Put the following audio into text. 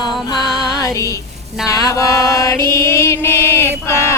મારી નાવડીને.